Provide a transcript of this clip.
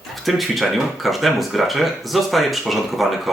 W tym ćwiczeniu każdemu z graczy zostaje przyporządkowany